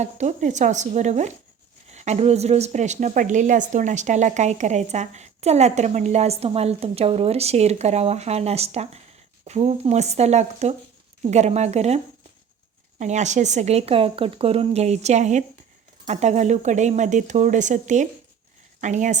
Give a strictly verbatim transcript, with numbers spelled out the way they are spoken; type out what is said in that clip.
लागतो ते सॉसबरोबर. आणि रोज रोज प्रश्न पडलेला असतो नाश्त्याला काय करायचा. चला तर म्हणलं आज तुम्हाला तुमच्याबरोबर शेअर करावा हा नाश्ता. खूप मस्त लागतो गरमागरम. आणि असे सगळे क कट करून घ्यायचे आहेत. आता घालू कढईमध्ये थोडंसं तेल आणि या.